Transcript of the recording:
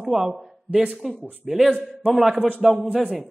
Atual desse concurso, beleza? Vamos lá que eu vou te dar alguns exemplos.